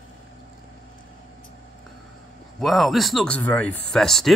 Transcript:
Wow, this looks very festive.